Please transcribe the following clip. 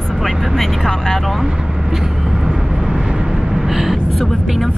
Disappointed and then you can't add on. So we've been in